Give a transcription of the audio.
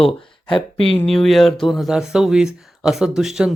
Happy new year 2026 असं दुष्यंत.